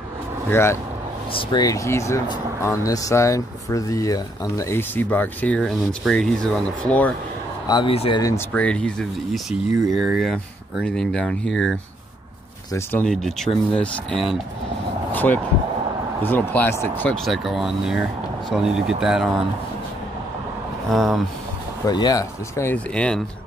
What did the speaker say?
I got spray adhesive on this side for the on the AC box here, and then spray adhesive on the floor. Obviously I didn't spray adhesive the ECU area or anything down here because I still need to trim this and clip those little plastic clips that go on there, so I'll need to get that on. But yeah, this guy is in.